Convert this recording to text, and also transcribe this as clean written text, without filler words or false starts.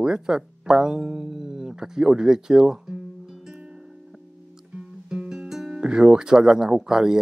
Milujete? Pan tak jí odvětil, že ho chtěla dělat nějakou kariéru.